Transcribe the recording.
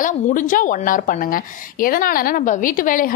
முடிஞ்சால் 1 hour பண்ணுங்க. எதனாலனா நம்ம வீட்டு வேலைகள்.